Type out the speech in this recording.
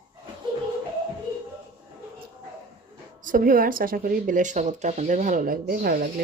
So viewers, আশা করি বেলের শরবতটা আপনাদের ভালো লাগবে। ভালো লাগলে